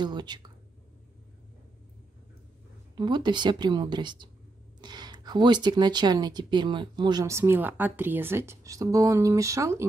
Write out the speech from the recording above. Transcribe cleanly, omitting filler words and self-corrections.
Узелочек. Вот и вся премудрость. Хвостик начальный теперь мы можем смело отрезать, чтобы он не мешал и